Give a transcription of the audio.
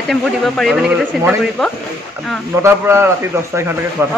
আইটেমবোৰ দিব পাৰিব নেকি চিন্তা কৰিব। 9টাৰ পৰা ৰাতি 10টা 11টালৈকে খোলা থাকে।